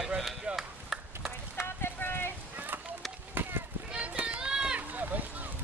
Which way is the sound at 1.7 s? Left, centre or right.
Left.